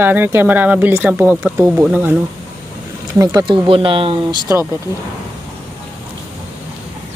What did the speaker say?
Runner, kaya marami mabilis lang po magpatubo ng ano, magpatubo ng strawberry.